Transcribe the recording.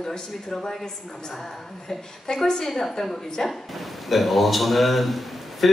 열심히 들어봐야겠습니다. 감사합니다. 네. 백호 씨는 어떤 곡이죠? 네, 저는